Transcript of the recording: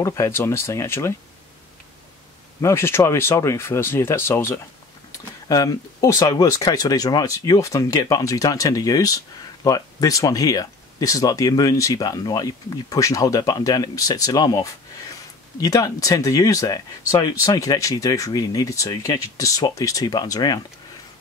Solder pads on this thing actually. Maybe I should try resoldering it first and see if that solves it. Also, worst case with these remotes, you often get buttons you don't tend to use, like this one here. This is like the emergency button, right? You push and hold that button down, it sets the alarm off. You don't tend to use that. So something you could actually do if you really needed to, you can actually just swap these two buttons around.